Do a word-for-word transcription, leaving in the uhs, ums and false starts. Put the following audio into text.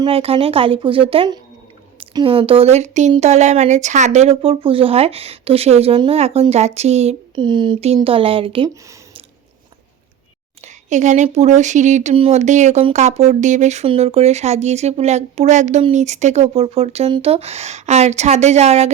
আমরা এখানে কালী পুজোতে। তো ওদের তিনতলায় মানে ছাদের ওপর পুজো হয়, তো সেই জন্য এখন যাচ্ছি তিনতলায় আর কি। এখানে পুরো সিঁড়ির মধ্যে এরকম কাপড় দিয়ে বেশ সুন্দর করে সাজিয়েছে, পুরো পুরো একদম নিচ থেকে ওপর পর্যন্ত। আর ছাদে যাওয়ার আগে।